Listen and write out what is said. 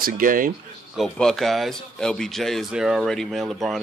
Game. Go Buckeyes. LBJ is there already, man. LeBron.